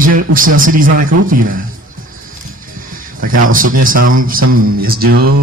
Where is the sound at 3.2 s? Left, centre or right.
Right.